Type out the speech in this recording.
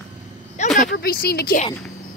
They'll never be seen again.